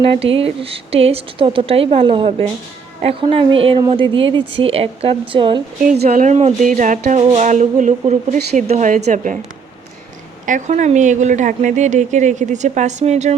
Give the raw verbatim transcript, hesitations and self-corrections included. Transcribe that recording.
রান্নাটির test ততটাই ভালো হবে। এখন আমি এর মধ্যে দিয়ে দিচ্ছি এক কাপ জল। এই জলের মধ্যেই ডাঁটা ও আলুগুলো পুরোপুরি সিদ্ধ হয়ে যাবে। এখন আমি এগুলো ঢাকনা দিয়ে ঢেকে রেখে দিচ্ছি পাঁচ মিনিটের।